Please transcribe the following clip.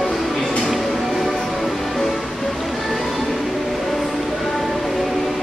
Easy.